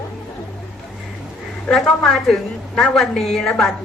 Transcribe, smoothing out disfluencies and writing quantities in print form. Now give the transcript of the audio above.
แล้วก็มาถึงณวันนี้และบัด